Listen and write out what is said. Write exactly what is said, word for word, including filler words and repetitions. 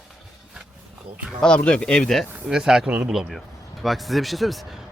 Valla burada yok, evde ve Serkan onu bulamıyor. Bak size bir şey söyleyeyim mi?